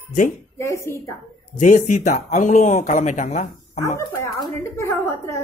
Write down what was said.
ஜெயசீதா. ஜெயசீதா அவங்களும் கிளம்பிட்டாங்களா? அம்மா அவங்க ரெண்டு பேரும் ஒருத்தர்.